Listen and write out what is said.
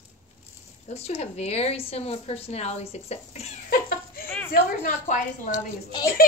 Those two have very similar personalities, except Silver's not quite as loving as.